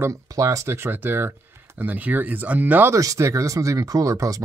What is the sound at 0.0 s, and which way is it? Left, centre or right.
Speech, right.